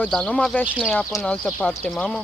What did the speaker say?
Dar nu am avea și noi apă în altă parte, mamă?